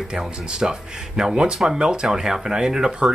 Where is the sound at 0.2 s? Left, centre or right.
Centre.